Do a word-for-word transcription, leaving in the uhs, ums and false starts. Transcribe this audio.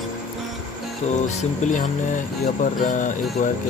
तो सिंपली हमने यहाँ पर एक वायर के।